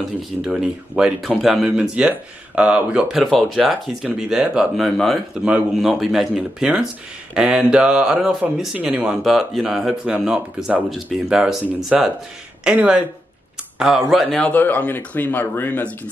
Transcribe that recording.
Think he can do any weighted compound movements yet. We got Pedophile Jack, he's going to be there, but no Mo. The Mo will not be making an appearance. And I don't know if I'm missing anyone, but you know, hopefully I'm not, because that would just be embarrassing and sad. Anyway, right now though, I'm going to clean my room. As you can